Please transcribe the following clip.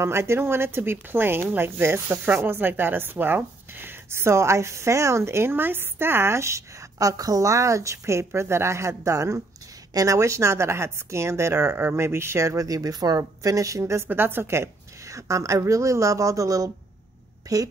I didn't want it to be plain like this. The front was like that as well. So I found in my stash a collage paper that I had done. And I wish now that I had scanned it or maybe shared with you before finishing this, but that's okay. I really love all the little